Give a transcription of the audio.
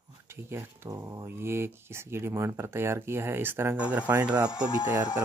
ठीक है, तो ये किसी की डिमांड पर तैयार किया है। इस तरह का अगर फाइंडर आपको भी तैयार कर।